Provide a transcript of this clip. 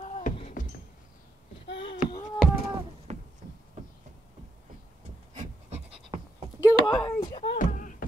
Get away!